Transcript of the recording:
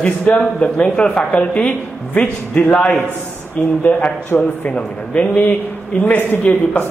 Wisdom, the mental faculty which delights in the actual phenomenon. When we investigate